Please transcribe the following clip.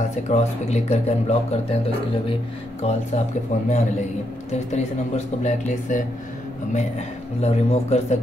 से क्रॉस पे क्लिक करके अनब्लॉक करते हैं तो इसकी जो भी कॉल्स आपके फ़ोन में आने लगेगी। तो इस तरीके से नंबर्स को ब्लैक लिस्ट से हमें मतलब रिमूव कर सकते।